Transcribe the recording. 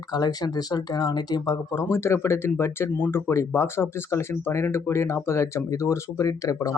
Collection, result என அனைத்தையும் பார்க்க போகிறோம். திரைப்படத்தின் பட்ஜெட் 3 கோடி, box office collection 12 கோடி 40 லட்சம். இது ஒரு சூப்பர் ஹிட் திரைப்படம்.